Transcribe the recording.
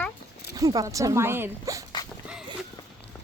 বাচ্চার মায়ের।